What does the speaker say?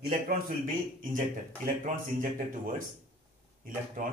Electrons will be injected. Electrons injected towards, electrons.